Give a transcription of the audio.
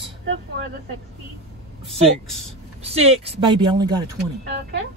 The 4 or the 6 piece? 6. 6. Baby, I only got a 20. Okay.